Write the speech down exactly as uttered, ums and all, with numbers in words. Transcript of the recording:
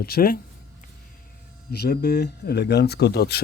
Rzeczy, żeby elegancko dotrzeć.